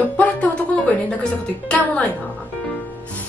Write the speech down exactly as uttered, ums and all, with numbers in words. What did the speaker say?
酔っ払って男の子に連絡したこと一回もないな。